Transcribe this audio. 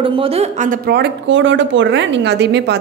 போடும்போது அந்த ப்ராடக்ட் கோடோடு போடுறேன், நீங்கள் அதையுமே பார்த்து.